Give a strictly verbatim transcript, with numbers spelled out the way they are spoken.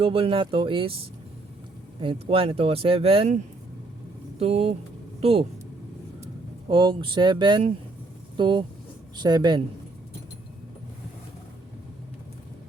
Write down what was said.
Double nato is one, ito seven two two og seven two seven.